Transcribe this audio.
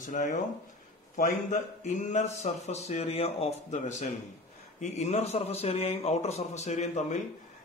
മനസ്സിലായോ? Find the inner surface area of the vessel. ഈ inner surface ഏരിയയും outer surface ഏരിയയും തമ്മിൽ